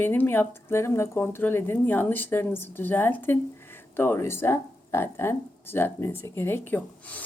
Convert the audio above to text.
Benim yaptıklarımla kontrol edin. Yanlışlarınızı düzeltin. Doğruysa zaten düzeltmenize gerek yok.